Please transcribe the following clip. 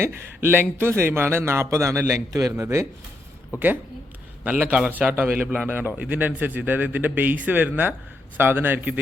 ലെങ്ത്തും സെയിം ആണ്, 40 ആണ് ലെങ്ത്ത് വരുന്നത്. ഓക്കെ, നല്ല colour chart available ആണ് കേട്ടോ. ഇതിന്റെ അനുസരിച്ച്, അതായത് ഇതിന്റെ ബേസ് വരുന്ന സാധനമായിരിക്കും.